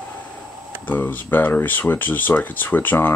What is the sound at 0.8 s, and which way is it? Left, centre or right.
Speech, left.